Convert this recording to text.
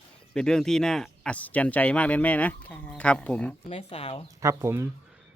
เป็นเรื่องที่น่าอัศจรรย์ใจมากเลยแม่นะ ค่ะ ครับผม แม่สาว ครับผม